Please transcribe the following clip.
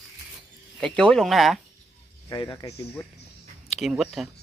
Cây chuối luôn đó hả? Cây đó cây kim quýt. Kim quýt hả?